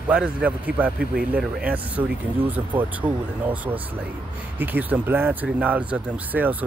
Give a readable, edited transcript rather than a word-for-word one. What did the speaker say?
Why does the devil keep our people illiterate? Answer: so he can use them for a tool and also a slave. He keeps them blind to the knowledge of themselves so